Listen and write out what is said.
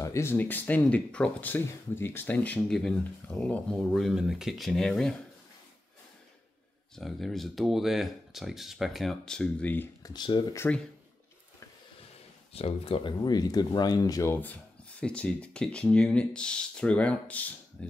It is an extended property, with the extension giving a lot more room in the kitchen area. So there is a door there, takes us back out to the conservatory. So we've got a really good range of fitted kitchen units throughout. There's